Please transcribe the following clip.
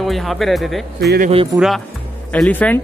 वो यहाँ पे रहते थे। तो ये देखो, ये पूरा एलिफेंट।